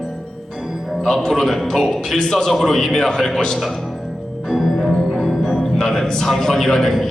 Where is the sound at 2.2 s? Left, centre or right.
Centre.